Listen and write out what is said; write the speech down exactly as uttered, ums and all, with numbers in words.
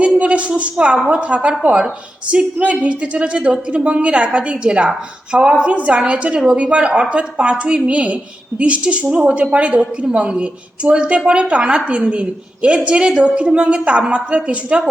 দিন ধরে শুষ্ক আবহাওয়া থাকার পর শীঘ্রই ভিজতে চলেছে দক্ষিণবঙ্গের একাধিক জেলা। হাওয়া অফিস জানিয়েছেন, রবিবার অর্থাৎ পাঁচই মে বৃষ্টি শুরু হতে পারে দক্ষিণবঙ্গে, চলতে পারে টানা তিন দিন। এর জেরে দক্ষিণবঙ্গের তাপমাত্রা কিছুটা।